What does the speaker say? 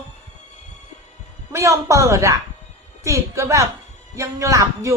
ไม่ยอมเปิดอ่ะ จิตก็แบบยังหลับอยู่